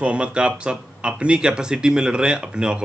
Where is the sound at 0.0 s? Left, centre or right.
Centre.